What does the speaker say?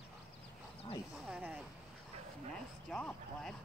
Nice. Good. Nice job, bud.